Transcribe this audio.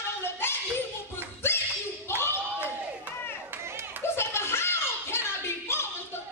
Only that, he will present you faultless. You say, but how can I be faultless? The